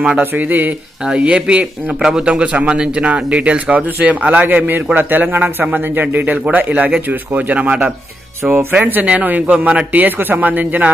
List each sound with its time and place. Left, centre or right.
0.2 s speech: right
1.0 s speech: right
2.0 s a man's voice: centre
2.2 s speech: right
8.4 s a man's voice: centre
8.8 s speech: right
10.0 s speech: right